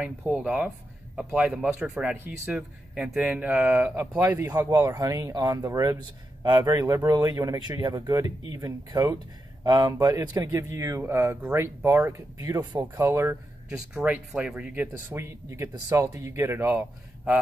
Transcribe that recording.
Pulled off, apply the mustard for an adhesive, and then apply the Hogwaller honey on the ribs very liberally. You want to make sure you have a good even coat, but it's going to give you great bark, beautiful color, just great flavor. You get the sweet, you get the salty, you get it all.